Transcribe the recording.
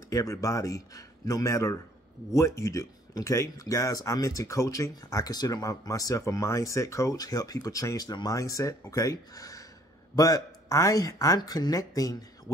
Everybody, no matter what you do. Okay, guys, I'm into coaching. I consider myself a mindset coach, help people change their mindset. Okay, but I'm connecting.